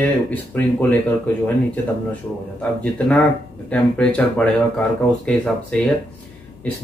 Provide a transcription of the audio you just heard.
Spring को लेकर के जो है नीचे दबना शुरू हो जाता है। अब जितना टेम्परेचर बढ़ेगा कार का उसके हिसाब से ये इस